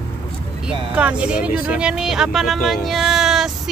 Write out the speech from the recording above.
Ikan. Jadi ini judulnya nih apa namanya?